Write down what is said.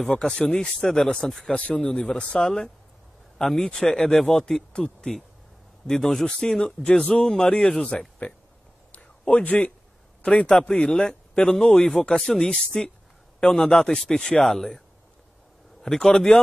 Vocazioniste della Santificazione Universale, amici e devoti tutti di Don Giustino, Gesù, Maria e Giuseppe. Oggi, 30 aprile, per noi vocazionisti è una data speciale. Ricordiamo